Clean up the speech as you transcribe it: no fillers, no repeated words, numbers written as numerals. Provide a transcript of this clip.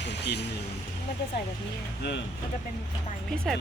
คนจีนนี่ มันจะใส่แบบนี้ เออ มันจะเป็นสไตล์ พี่ใส่